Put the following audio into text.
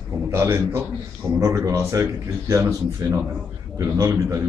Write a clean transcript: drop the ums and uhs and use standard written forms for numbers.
Como talento, como no reconocer que Cristiano es un fenómeno, pero no lo invitaría.